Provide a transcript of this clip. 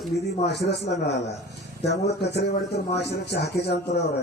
निधी माळशिरसला मिळाला, त्यामुळे कचरेवाडी तर माळशिरसच्या हाकेच्या अंतरावर आहे.